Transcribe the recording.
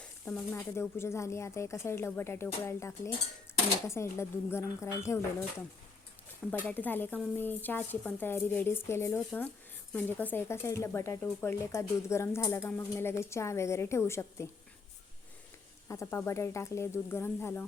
तर मग मी आता देवपूजा झाली, आता एका साईडला बटाटे उकळायला टाकले आणि एका साईडला दूध गरम करायला ठेवलेलं होतं. बटाटे झाले का मग मी चहाची पण तयारी रेडीच केलेलं होतं. म्हणजे कसं एका साईडला बटाटे उकडले का दूध गरम झालं का मग मी लगेच चहा वगैरे ठेवू शकते. आता बटाटे टाकले, दूध गरम झालं.